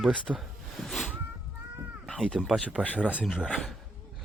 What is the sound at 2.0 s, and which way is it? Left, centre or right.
Cat, centre.